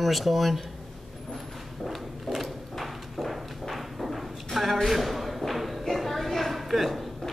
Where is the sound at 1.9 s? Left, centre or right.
Centre.